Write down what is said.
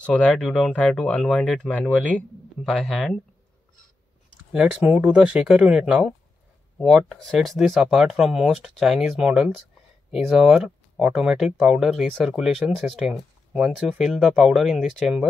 so that you don't have to unwind it manually by hand. Let's move to the shaker unit now. What sets this apart from most Chinese models is our automatic powder recirculation system. Once you fill the powder in this chamber,